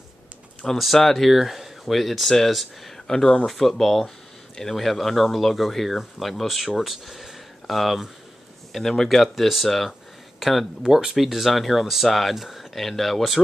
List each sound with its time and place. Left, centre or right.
0.9 s speech: centre
3.1 s speech: centre
8.9 s speech: centre
9.2 s speech: centre
10.8 s speech: centre